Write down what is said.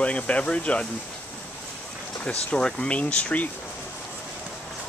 Enjoying a beverage on historic Main Street.